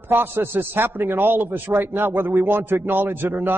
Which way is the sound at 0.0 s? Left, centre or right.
Right.